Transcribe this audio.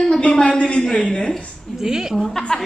Ni Manilyn Reynes? Hindi.